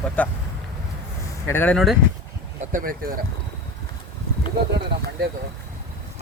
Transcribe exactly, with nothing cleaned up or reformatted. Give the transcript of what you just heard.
ಭತ್ತ ಎಡಗಡೆ ನೋಡಿ, ಭತ್ತ ಬೆಳೀತಿದ್ದಾರೆ. ಇದು ನೋಡ್ರಿ ನಮ್ಮ ಮಂಡ್ಯದು.